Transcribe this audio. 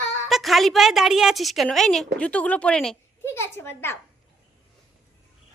তা খালি পায়ে দাঁড়িয়ে আছিস কেন? এই নে, জুতোগুলো পরে নে। ঠিক আছে মা, দাও।